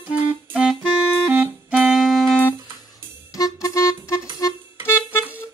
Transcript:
(no speech)